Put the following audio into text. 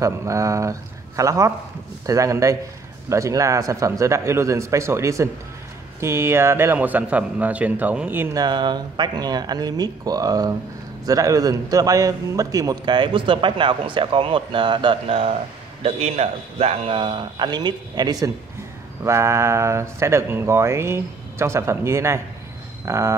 Phẩm khá là hot thời gian gần đây, đó chính là sản phẩm The Dark Illusion Special Edition. Thì đây là một sản phẩm truyền thống in pack Unlimited của The Dark Illusion, tức là bất kỳ một cái booster pack nào cũng sẽ có một đợt được in ở dạng Unlimited Edition và sẽ được gói trong sản phẩm như thế này.